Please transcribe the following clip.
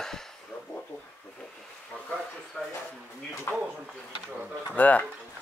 Работал, работал. Пока что стоят, не должен ты ничего. Да.